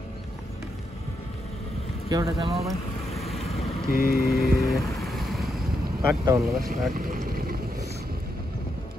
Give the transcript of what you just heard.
केवढ्याचा mobile? ती 58ला बसला, 58.